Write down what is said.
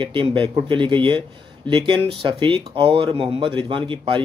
Team back foot चली गई है। लेकिन शफीक और मोहम्मद रिजवान की पारी।